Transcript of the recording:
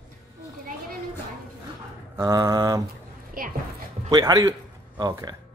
Ooh, did I get a new glider too? Yeah. Wait, how do you? Okay.